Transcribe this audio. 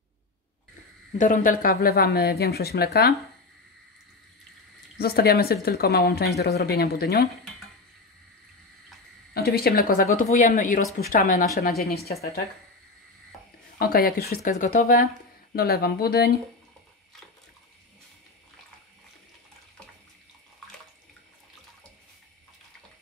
Do rondelka wlewamy większość mleka. Zostawiamy sobie tylko małą część do rozrobienia budyniu. Oczywiście mleko zagotowujemy i rozpuszczamy nasze nadzienie z ciasteczek. Ok, jak już wszystko jest gotowe, dolewam budyń.